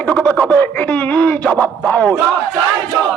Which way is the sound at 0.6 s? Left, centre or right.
Left.